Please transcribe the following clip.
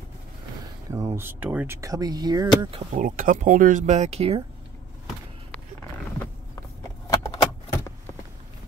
Got a little storage cubby here, a couple little cup holders back here.